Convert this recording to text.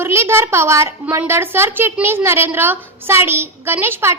मुरलीधर पवार, मंडळ सरचिटणीस नरेंद्र साडी, गणेश पाटील.